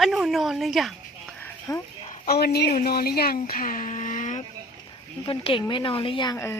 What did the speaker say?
หนูนอนหรือยัง ฮะเอาวันนี้หนูนอนหรือยังครับ คนเก่งไม่นอนหรือยังเอ่